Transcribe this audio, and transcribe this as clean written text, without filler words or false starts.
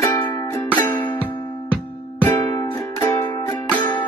(no speech)